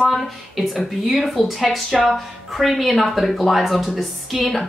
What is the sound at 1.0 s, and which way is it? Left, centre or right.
A woman's voice, centre.